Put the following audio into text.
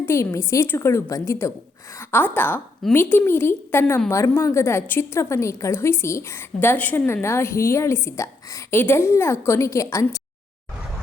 ಮೆಸೇಜುಗಳು ಬಂದಿದ್ದವು. ಆತ ಮಿತಿಮೀರಿ ತನ್ನ ಮರ್ಮಾಂಗದ ಚಿತ್ರವನ್ನೇ ಕಳುಹಿಸಿ ದರ್ಶನ್ನನ್ನ ಹೀಯಾಳಿಸಿದ್ದ. ಇದೆಲ್ಲ ಕೊನೆಗೆ ಅಂತ್ಯ.